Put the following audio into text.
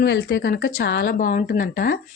వెళ్తే కనుక చాలా బాగుంటుందంట.